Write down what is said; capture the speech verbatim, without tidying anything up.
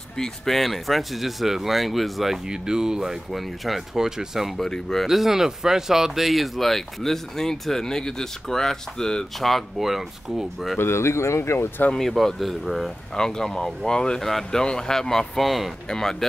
Speak Spanish. French is just a language like you do like when you're trying to torture somebody, bro. Listening to French all day is like listening to a nigga just scratch the chalkboard on school, bro. But the illegal immigrant would tell me about this, bro. I don't got my wallet and I don't have my phone, and my